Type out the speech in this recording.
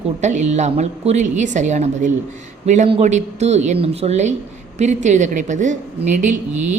கூட்டல் இல்லாமல் குறில் ஈ சரியான பதில். விலங்கொடித்து என்னும் சொல்லை பிரித்து எழுத கிடைப்பது நெடில் ஈ.